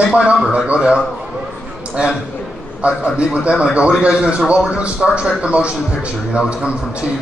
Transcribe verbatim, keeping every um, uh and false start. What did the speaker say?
Take my number. And I go down, and I, I meet with them, and I go, what are you guys doing? They say, well, we're doing Star Trek the Motion Picture. You know, it's coming from T V.